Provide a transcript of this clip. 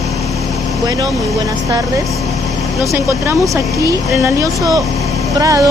Bueno, muy buenas tardes. Nos encontramos aquí en el Alioso Prado.